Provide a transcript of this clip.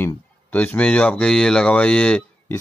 तो इसमें जो आपके ये लगा हुआ है ये।